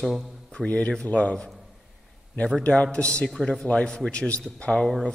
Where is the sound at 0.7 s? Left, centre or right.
Left.